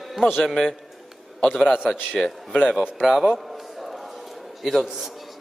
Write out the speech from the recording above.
Możemy odwracać się w lewo, w prawo, idąc.